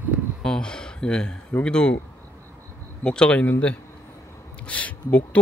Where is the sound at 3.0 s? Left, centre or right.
Centre.